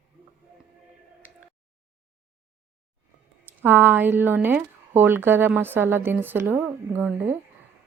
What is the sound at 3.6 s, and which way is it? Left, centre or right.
Speech, centre.